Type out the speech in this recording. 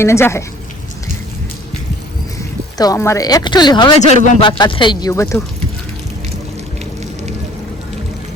જાહે. તો અમારે એકચ્યુઅલી હવે જડબંબાકા થઈ ગયું બધું.